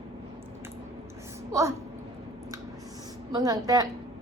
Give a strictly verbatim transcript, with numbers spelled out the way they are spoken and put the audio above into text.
ว้า เบิ่งตั้งแต่